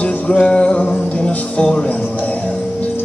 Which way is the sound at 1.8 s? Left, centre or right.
Left.